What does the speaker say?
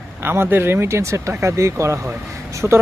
আমাদের রেমিটেন্সের টাকা দিয়ে করা হয়। সুতরাং।